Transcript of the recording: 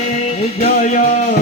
જય.